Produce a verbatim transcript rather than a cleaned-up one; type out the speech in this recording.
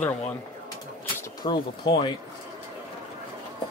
One, just to prove a point.